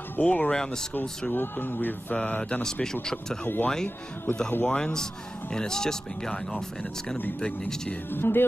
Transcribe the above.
All around the schools through Auckland, we've done a special trip to Hawaii with the Hawaiians, and it's just been going off, and it's going to be big next year.